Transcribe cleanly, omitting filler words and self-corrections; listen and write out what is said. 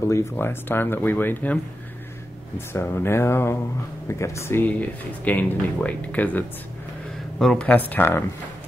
Believe the last time that we weighed him. And so now we got to see if he's gained any weight, because it's a little past time.